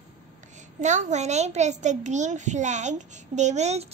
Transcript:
Now when I press the green flag, they will